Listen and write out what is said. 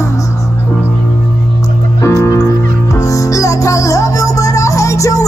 Like I love you, but I hate you.